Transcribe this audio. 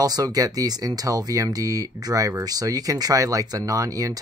Also get these Intel VMD drivers. So you can try like the non-Intel.